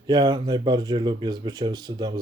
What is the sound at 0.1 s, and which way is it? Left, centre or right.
Speech, centre.